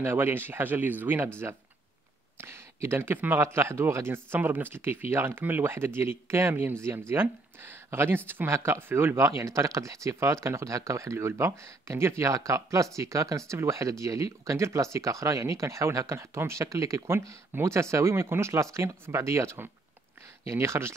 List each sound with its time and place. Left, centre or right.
0.0 s speech: right
4.4 s speech: right
6.8 s speech: right
10.0 s speech: right
17.6 s speech: right